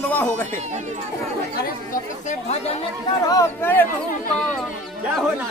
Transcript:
हो गए। अरे सुख से भजन करो प्रभु को। क्या हो ना।